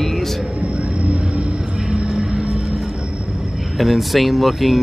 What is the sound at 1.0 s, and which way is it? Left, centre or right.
Vehicle, right.